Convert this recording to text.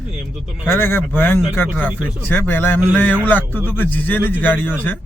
એમ તો તમે ખરેખર ભયંકર ટ્રાફિક છે. પહેલા એમને એવું લાગતું હતું કે જીજેની જ ગાડીઓ છે.